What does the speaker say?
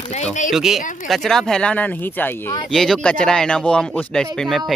नहीं, क्योंकि कचरा फैलाना नहीं चाहिए। ये जो कचरा है ना वो हम उस डस्टबिन में।